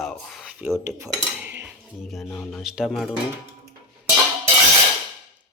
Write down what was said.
Beautiful. ಈಗ ನಾವು ನಾಷ್ಟ ಮಾಡೋಣ.